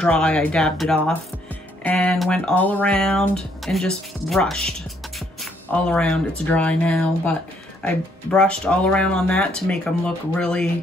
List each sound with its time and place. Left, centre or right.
0.0 s speech: centre